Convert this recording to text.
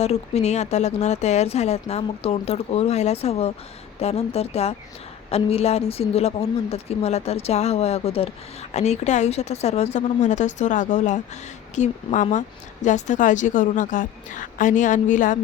रुक्मिणी आता लग्नाला तयार झाल्यात ना, मग तोंड तर गोड व्हायलाच हवं. त्यानंतर त्या अन्वीला आणि सिंधूला पाहून म्हणतात की मला तर चहा हवा आहे अगोदर. आणि इकडे आयुष आता सर्वांसमोर म्हणत असतो राघवला की मामा जास्त काळजी करू नका आणि अन्वीला.